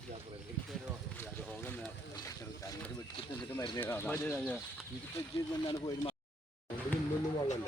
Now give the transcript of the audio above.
രോഗം കണ്ടുപിടിച്ചിട്ട് എന്നിട്ട് മരുന്ന്. ഇതിപ്പോ ഇജ്ജ് തന്നെയാണ് പോയി. ഇന്നൊന്നും വെള്ളമില്ല.